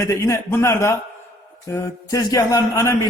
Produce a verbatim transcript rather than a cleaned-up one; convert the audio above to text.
De yine bunlar da e, tezgahların ana.